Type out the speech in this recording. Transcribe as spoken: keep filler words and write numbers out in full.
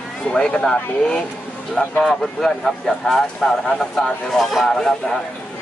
สวยขนาดนี้ แล้วก็เพื่อนๆครับอย่าท้าเปล่านะฮะน้ำตาเธอออกมาแล้วครับนะฮะ